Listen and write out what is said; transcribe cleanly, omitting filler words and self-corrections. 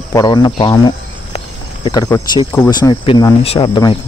పొడవున్న పాము ఇక్కడికి వచ్చి కుబుసం ఇప్పింది అనేసి అర్థమవుతుంది.